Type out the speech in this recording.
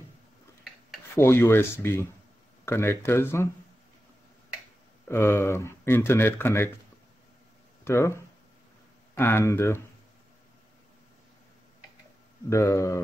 4 USB connectors, internet connector, and the